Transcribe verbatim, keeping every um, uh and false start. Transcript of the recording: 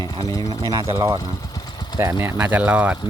อันนี้ไม่น่าจะรอดนะ แต่อันเนี้ยน่าจะรอด